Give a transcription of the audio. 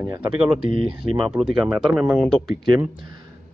Tapi kalau di 53 meter memang untuk big game.